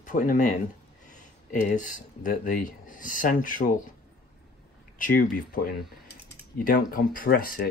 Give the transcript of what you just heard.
Putting them in is that the central tube you've put in, you don't compress it.